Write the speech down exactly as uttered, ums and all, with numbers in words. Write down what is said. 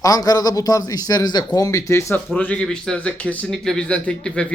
Ankara'da bu tarz işlerinizde kombi, tesisat, proje gibi işlerinizde kesinlikle bizden teklif ve